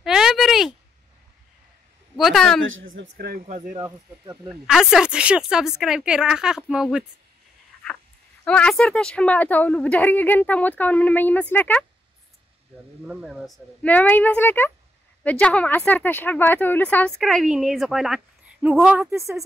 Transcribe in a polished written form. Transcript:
ብሪ ቦታ። 10,000 subscribe እንኳ ዘይረኣኹስ ቀጥቀትለኒ። 10,000 subscribe ከይረኣኻ ክትመውት። እማ 10,000 ማ እተውሉ ብድሕሪኡ ግን ተሞትካ እውን ምንም ኣይመስለካ? ምንም ኣይመሰለኒ። ምንም ኣይመስለካ? በጃኹም 10,000 ባእተውሉ subscribe እዩ እኒአ እዚ ቆልዓ ንግሆ ክትስእ።